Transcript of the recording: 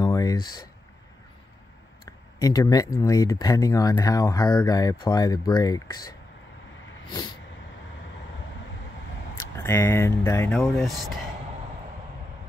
Noise intermittently depending on how hard I apply the brakes. And I noticed